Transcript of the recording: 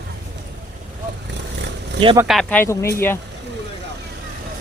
เยอะประกาศใครถุงนี้เยอะ